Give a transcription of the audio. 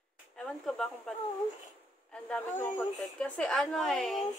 Ewan ko ba kung ba't ang dami kong content. Kasi ano eh,